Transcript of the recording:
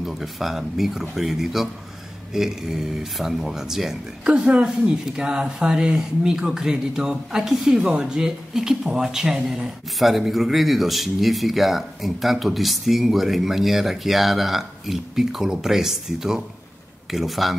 Che fa microcredito e fa nuove aziende. Cosa significa fare microcredito? A chi si rivolge e chi può accedere? Fare microcredito significa intanto distinguere in maniera chiara il piccolo prestito, che lo fanno